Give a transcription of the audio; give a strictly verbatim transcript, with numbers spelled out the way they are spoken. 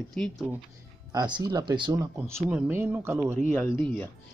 Apetito. Así la persona consume menos calorías al día.